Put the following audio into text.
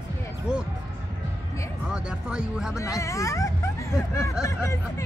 Yes. Both? Yes. Oh, that's why you have a nice teeth.